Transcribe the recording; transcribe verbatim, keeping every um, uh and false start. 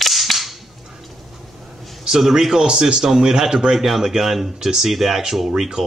So the recoil system, we'd have to break down the gun to see the actual recoil.